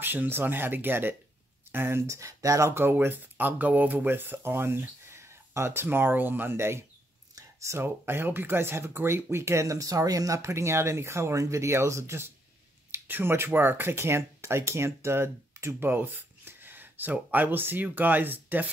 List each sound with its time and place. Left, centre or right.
0.0 s speech: right